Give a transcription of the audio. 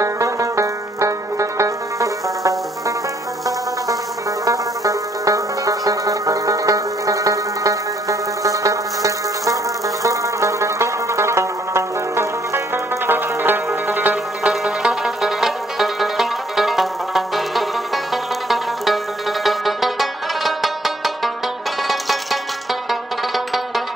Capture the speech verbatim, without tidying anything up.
(no speech)